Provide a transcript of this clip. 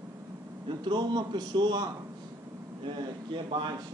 Entrou uma pessoa que é baixa.